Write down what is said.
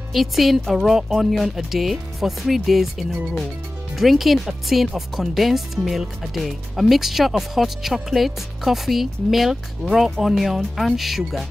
Eating a raw onion a day for 3 days in a row. Drinking a tin of condensed milk a day. A mixture of hot chocolate, coffee, milk, raw onion, and sugar.